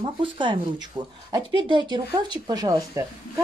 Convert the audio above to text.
Опускаем ручку. А теперь дайте рукавчик, пожалуйста.